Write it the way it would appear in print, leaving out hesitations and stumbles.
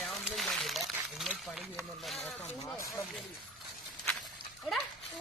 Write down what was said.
ഞാൻ ഒന്നും ചെയ്തില്ല. നിങ്ങൾ പണി ചെയ്യുന്നുണ്ടോ നോക്കാൻ മാത്രം മതി. എടാ.